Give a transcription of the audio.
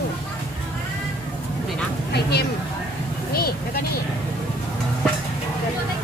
ไหนนะ ไข่เค็ม นี่ แล้วก็นี่